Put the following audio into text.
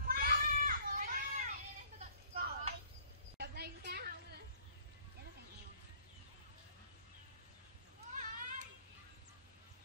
Đây có cá không nè. Để nó càng eo.